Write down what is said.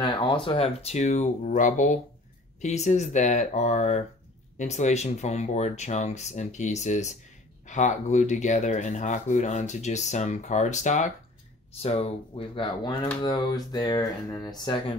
I also have two rubble pieces that are insulation foamboard chunks and pieces hot glued together and hot glued onto just some cardstock. So we've got one of those there and then a second